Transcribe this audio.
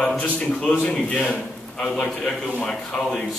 Just in closing, again, I would like to echo my colleagues.